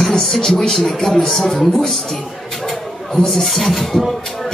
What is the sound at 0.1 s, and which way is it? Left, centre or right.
Speech, centre.